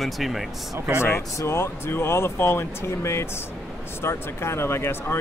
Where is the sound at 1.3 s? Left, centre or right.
Left.